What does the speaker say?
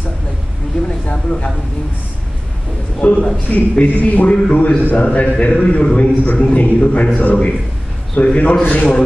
Like you give an example of having links. So see, basically what you do is that wherever you're doing certain thing, you find a surrogate. So if you're not sitting on